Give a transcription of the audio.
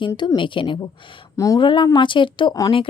কিন্তু মেখে নেব। মৌরলা মাছের তো অনেক।